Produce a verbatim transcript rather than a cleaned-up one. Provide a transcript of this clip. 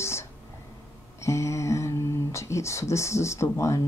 And so this is the one.